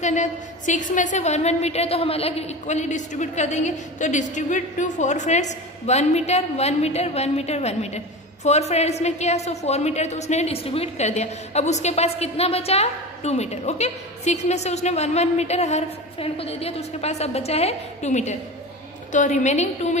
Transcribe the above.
करना है। 6 में से 1 1 मीटर तो हम अलग इक्वली डिस्ट्रीब्यूट कर देंगे। तो distribute to 4 friends 1 metre 1 metre 1 metre 1 metre। 4 friends में किया, सो 4 मीटर तो उसने डिस्ट्रीब्यूट कर दिया। अब उसके पास कितना बचा? 2 मीटर। ओके, 6 में से उसने 1 1 मीटर हर फ्रेंड को दे दिया, तो उसके पास अब बचा है 2 मीटर। तो रिमेनिंग 2।